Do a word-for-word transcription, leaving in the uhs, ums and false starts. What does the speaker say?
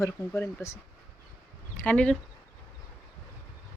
હરખું કરીને પછી. કાની.